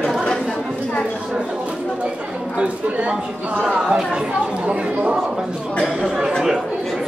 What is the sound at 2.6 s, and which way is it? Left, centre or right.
Speech, right.